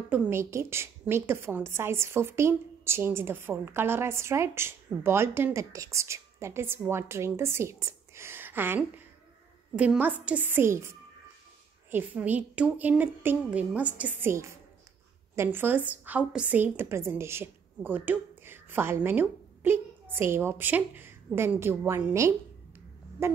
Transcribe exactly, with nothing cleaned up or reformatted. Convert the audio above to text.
To make it, make the font size fifteen, change the font color as red, bolden the text, that is watering the seeds. And we must save. If we do anything, we must save. Then first, how to save the presentation? Go to File menu, click Save option, then give one name.